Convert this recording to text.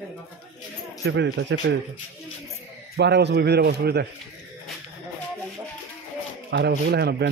ଚେପେଇ ଦେଇଥା, ଚେପେଇ ଦେଇଥା। ବାହାରେ ବସବୁ, ଭିତରେ ବସବୁ, ଦେଖ। ବାହାରେ ବସବୁ ବୋଲେ ହେନ।